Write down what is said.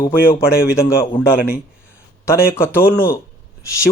ఉపయోగపడే విధంగా ఉండాలని తన యొక్క తోలును.